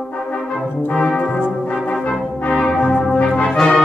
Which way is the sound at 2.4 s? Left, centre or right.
Centre.